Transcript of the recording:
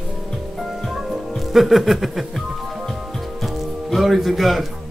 Glory to God.